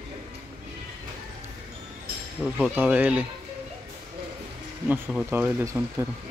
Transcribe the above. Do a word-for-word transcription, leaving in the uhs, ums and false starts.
Los J B L. No, esos J B L son pero.